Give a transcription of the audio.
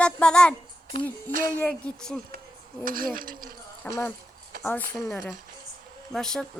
Başlatma lan. Ye ye gitsin. Ye ye. Tamam. Al şunları. Başlatma.